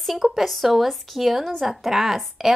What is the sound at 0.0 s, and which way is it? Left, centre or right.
A woman's voice, centre.